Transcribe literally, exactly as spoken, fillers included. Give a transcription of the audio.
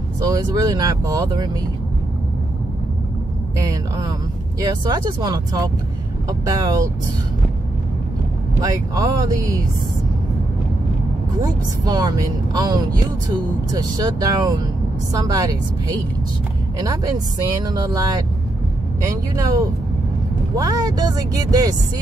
So it's really not bothering me. And um, yeah, so I just want to talk about like all these groups forming on YouTube to shut down somebody's page. And I've been seeing it a lot. And you know, why does it get that serious?